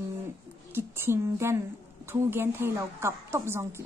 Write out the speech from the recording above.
Kithing den, thu gen theilou, kap top zong ki.